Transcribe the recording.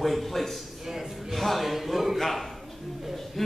Places. Yes. Hallelujah. God.